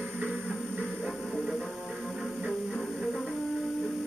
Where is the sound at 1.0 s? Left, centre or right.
Centre.